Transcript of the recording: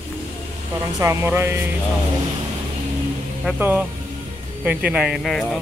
Parang samurai. Ito, 29er, no?